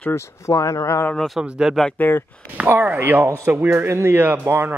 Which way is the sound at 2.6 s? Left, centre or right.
Right.